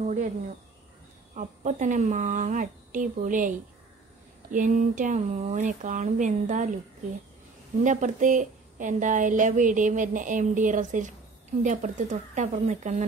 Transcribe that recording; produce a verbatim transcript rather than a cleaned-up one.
കൂടി അരിഞ്ഞു. അപ്പം തന്നെ മാങ്ങ അടിപൊളിയായി. എന്റെ മോനെ കാണുമ്പോൾ എന്താ ലുക്ക്. എന്റെ അപ്പുറത്ത് എന്താ എല്ലാ വീഡിയോയും വരുന്ന എം ഡി റസലിന്റെ അപ്പുറത്ത് തൊട്ടപ്പുറത്ത് നിൽക്കണം.